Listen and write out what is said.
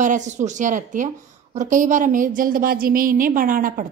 बार ऐसी सुरसियाँ रहती है और कई बार हमें जल्दबाजी में इन्हें बनाना पड़ता।